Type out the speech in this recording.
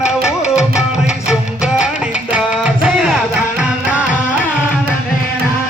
ஒரு மலை சுங்கணிந்தார்.